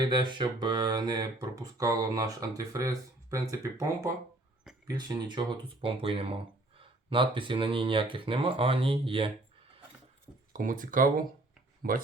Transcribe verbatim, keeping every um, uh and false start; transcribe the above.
Йде, щоб е, не пропускало наш антифриз. В принципі, помпа. Більше нічого тут з помпою нема. Надписів на ній ніяких нема, а ні, є. Кому цікаво, бачите.